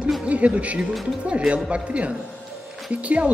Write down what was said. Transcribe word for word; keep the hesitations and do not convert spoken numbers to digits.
Irredutível do flagelo bacteriano, e que ao